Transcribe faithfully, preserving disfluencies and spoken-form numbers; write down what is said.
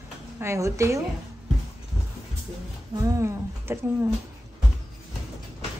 Hay hủ tiếu. Ừ, thích.